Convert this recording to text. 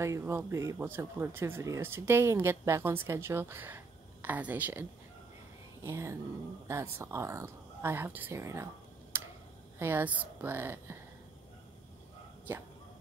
I will be able to upload 2 videos today and get back on schedule as I should. And that's all I have to say right now, I guess. But yeah.